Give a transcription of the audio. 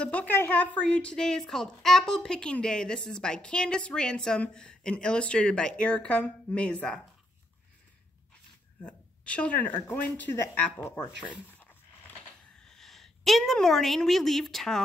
The book I have for you today is called Apple Picking Day. This is by Candace Ransom and illustrated by Erica Meza. The children are going to the apple orchard. In the morning, we leave town.